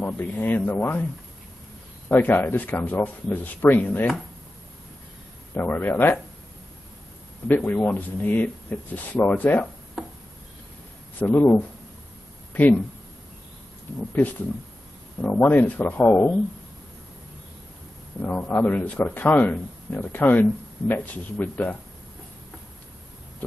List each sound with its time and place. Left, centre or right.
0.0 s speech: left
2.0 s speech: left
5.5 s speech: left
7.4 s speech: left
11.1 s speech: left
15.2 s speech: left
18.2 s speech: left